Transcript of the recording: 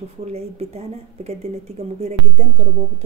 بفور العيد بتاعنا. بجد النتيجة مبهرة جدا، جربوها.